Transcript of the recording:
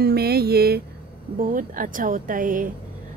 में ये बहुत अच्छा होता है।